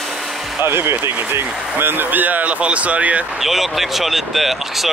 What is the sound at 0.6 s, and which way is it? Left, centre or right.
Speech, right.